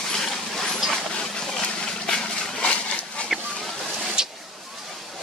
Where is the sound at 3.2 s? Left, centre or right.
Centre.